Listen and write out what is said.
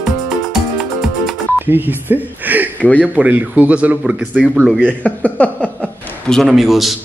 ¿Qué dijiste? Que vaya por el jugo solo porque estoy blogueando. Pues bueno, amigos,